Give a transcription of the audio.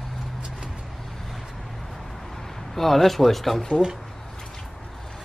Oh, that's what it's done for.